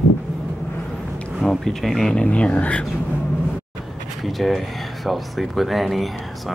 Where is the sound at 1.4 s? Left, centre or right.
Centre.